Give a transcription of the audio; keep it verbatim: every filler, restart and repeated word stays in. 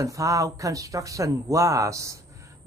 Found construction was.